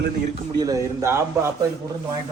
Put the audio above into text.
இருக்க முடியல. இருந்த ஆப்பாயில் கூட இருந்து வாங்கிட்டு.